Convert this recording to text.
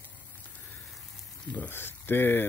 Little